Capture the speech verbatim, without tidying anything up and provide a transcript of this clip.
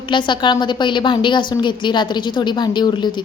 उठल्या सकाळमध्ये पहिले भांडी घासून घेतली, रात्रीची थोडी भांडी उरली होती.